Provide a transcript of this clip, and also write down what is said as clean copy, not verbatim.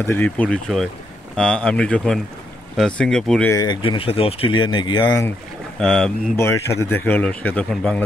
আমাদেরই পরিচয়। আমি যখন সিঙ্গাপুরে একজনের সাথে, অস্ট্রেলিয়ান এক ইয়াং বয়ের সাথে দেখা হলো, সে তখন বাংলা।